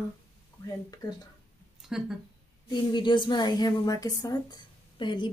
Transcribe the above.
को हेल्प करना। 3 वीडियोस बनाई हैं मम्मा के साथ। पहली।